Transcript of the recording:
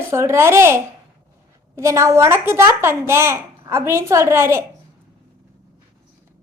சொல்கிறாரு, இதை நான் உனக்கு தான் தந்தேன் அப்படின்னு சொல்கிறாரு.